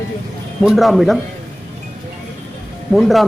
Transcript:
மூன்றாம் இடம். மூன்றாம்.